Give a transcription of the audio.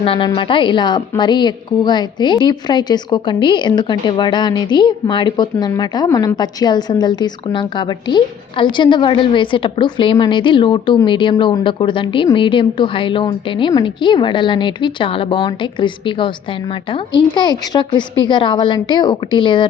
అనమాట. ఇలా మరీ ఎక్కువగా అయితే డీప్ ఫ్రై చేసుకోకండి, ఎందుకంటే వడ అనేది మాడిపోతుంది అనమాట. మనం పచ్చి అలసందలు తీసుకున్నాం కాబట్టి. అలచంద వడలు వేసేటప్పుడు ఫ్లేమ్ అనేది లో టు మీడియంలో ఉండకూడదండి. మీడియం టు హైలో ఉంటేనే మనకి వడలు అనేటివి చాలా బాగుంటాయి, క్రిస్పీగా వస్తాయి అన్నమాట. ఇంకా ఎక్స్ట్రా క్రిస్పీగా రావాలంటే 1 లేదా